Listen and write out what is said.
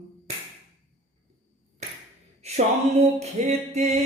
সম্মুখেতে।